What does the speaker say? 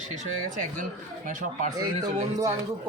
শেষ হয়ে গেছে, একজন মানে সব পার্সেল নিয়ে চলে বন্ধু, আমি খুব।